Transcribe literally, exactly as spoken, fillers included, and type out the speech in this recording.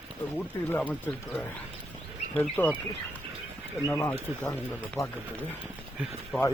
ஊட்டியில் அமைச்சிருக்கிற ஹெல்த் வாக்கு என்னெல்லாம் வச்சுருக்காங்கிறத பார்க்கறதுக்கு.